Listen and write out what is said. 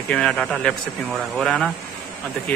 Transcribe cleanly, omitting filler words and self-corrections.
देखिए मेरा data left shifting हो रहा है ना। और देखिए।